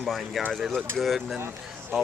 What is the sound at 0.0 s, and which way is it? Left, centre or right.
Speech, centre.